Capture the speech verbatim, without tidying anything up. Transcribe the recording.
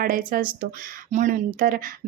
काढायचा असतो म्हणून तर.